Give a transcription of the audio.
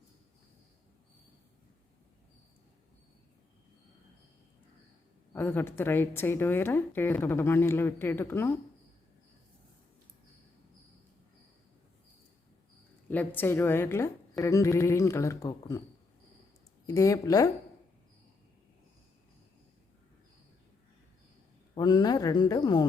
அதுக்கடுத்து right side ஒயரை மணியில் விட்டு எடுக்கணும். Left side ஒயரில் 2 green colour கோக்கணும். இதே போல் 1 2 3.